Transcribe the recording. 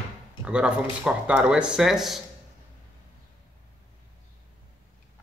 Agora vamos cortar o excesso.